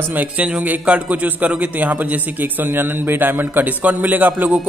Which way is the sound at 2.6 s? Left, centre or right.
Right.